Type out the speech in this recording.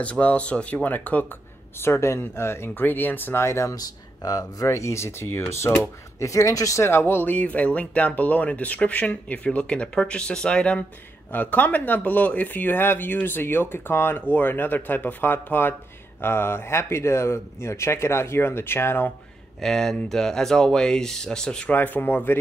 As well, so if you want to cook certain ingredients and items, very easy to use. So if you're interested, I will leave a link down below in the description if you're looking to purchase this item. Comment down below if you have used a Yokekon or another type of hot pot. Happy to, you know, check it out here on the channel. And as always, subscribe for more videos.